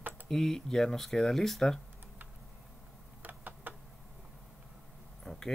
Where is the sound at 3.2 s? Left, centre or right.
Right.